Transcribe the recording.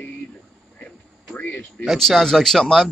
That sounds like something I've